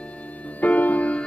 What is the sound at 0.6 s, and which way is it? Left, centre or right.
Music, left.